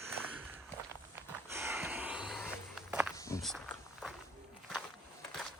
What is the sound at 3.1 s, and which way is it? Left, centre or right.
Walk, centre.